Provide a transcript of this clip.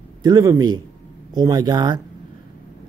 Deliver me, O my God.